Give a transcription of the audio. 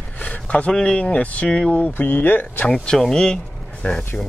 가솔린 SUV의 장점이 지금